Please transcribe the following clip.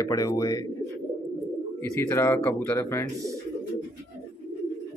पड़े हुए। इसी तरह कबूतर है फ्रेंड्स।